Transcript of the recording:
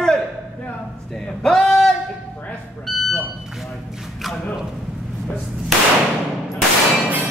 Ready? Yeah. Stand by. Brass print sucks, right? I know. That's.